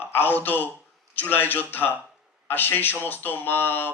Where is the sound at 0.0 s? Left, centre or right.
Left.